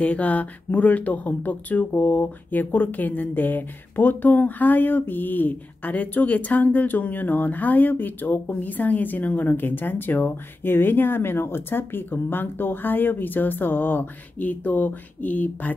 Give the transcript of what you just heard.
제가 물을 또 흠뻑 주고 예, 그렇게 했는데 보통 하엽이 아래쪽에 창들 종류는 하엽이 조금 이상해지는 거는 괜찮죠. 예, 왜냐하면 어차피 금방 또 하엽이 져서 이 또 이